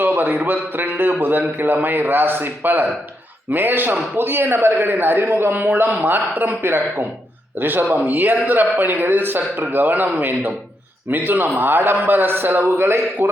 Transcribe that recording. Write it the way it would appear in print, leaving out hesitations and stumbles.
October 22 புதன்கிழமை ராசி பலன். மேஷம், புதிய நபர்களின் அறிமுகம் மூலம் மாற்றம் பிறக்கும். ரிஷபம், இயந்திர பணிகளில் சற்று கவனம் வேண்டும். மிதுனம், ஆடம்பர செலவுகளை